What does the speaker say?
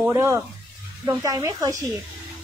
เด้อ ดวงใจไม่เคยฉีด